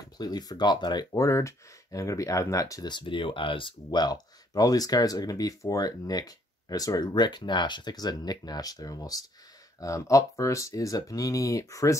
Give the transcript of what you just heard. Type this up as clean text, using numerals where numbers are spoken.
Completely forgot that I ordered, and I'm going to be adding that to this video as well. But all these cards are going to be for Rick Nash. I think I said Nick Nash there almost. Up first is a Panini Prizm.